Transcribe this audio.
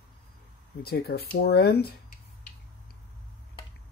We take our forend.